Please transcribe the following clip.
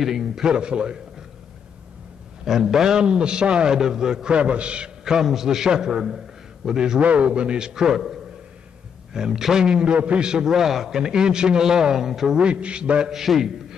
Pitifully. And down the side of the crevice comes the shepherd with his robe and his crook, and clinging to a piece of rock and inching along to reach that sheep.